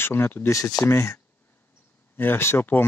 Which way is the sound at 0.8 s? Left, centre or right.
Left.